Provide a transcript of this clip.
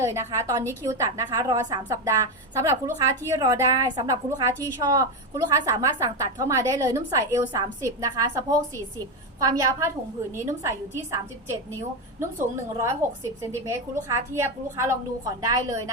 เลยนะคะ ตอนนี้คิวตัดนะคะ รอ 3 สัปดาห์สำหรับคุณลูกค้าที่รอได้สำหรับคุณลูกค้าที่ชอบ คุณลูกค้าสามารถสั่งตัดเข้ามาได้เลย นุ่มใส่เอว30 นะคะสะโพก 40 ความยาวผ้าถุงผืนนี้นุ่มใส่อยู่ที่ 37 นิ้ว นุ่มสูง 160เซนติเมตรคุณลูกค้าเทียบคุณลูกค้าลองดูก่อนได้เลยนะ